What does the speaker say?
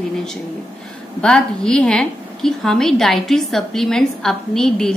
लेने चाहिए। बात ये है कि हमें डाइटरी सप्लीमेंट्स अपनी डेली